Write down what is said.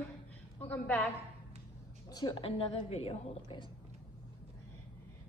Welcome back to another video. Hold up, guys.